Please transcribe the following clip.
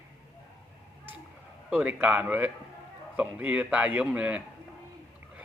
เออได้การเว้ย สองทีตาเยิ้มเลย